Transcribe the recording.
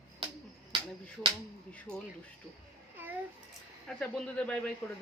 মানে ভীষণ ভীষণ দুষ্টু। আচ্ছা, বন্ধুদের বাই বাই করে।